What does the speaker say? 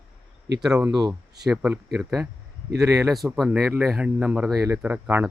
ಈ ಥರ ಒಂದು ಶೇಪಲ್ಲಿ ಇರುತ್ತೆ. ಇದರ ಎಲೆ ಸ್ವಲ್ಪ ನೇರಳೆ ಹಣ್ಣಿನ ಮರದ ಎಲೆ ಥರ ಕಾಣುತ್ತೆ.